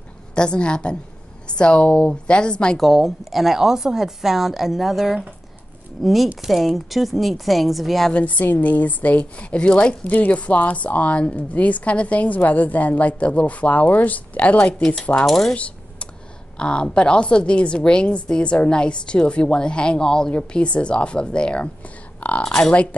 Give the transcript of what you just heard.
Doesn't happen. So that is my goal. And I also had found another neat thing, two neat things. If you haven't seen these, if you like to do your floss on these kind of things rather than like the little flowers, I like these flowers. But also these rings, these are nice too if you want to hang all your pieces off of there. I like